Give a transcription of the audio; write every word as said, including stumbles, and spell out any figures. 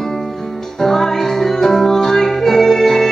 Try to forgive.